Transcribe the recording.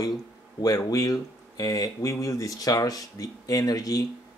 Where we will discharge the energy.